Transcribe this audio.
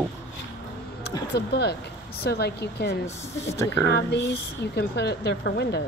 It's a book. So like you can, if you have these, you can put it there for windows.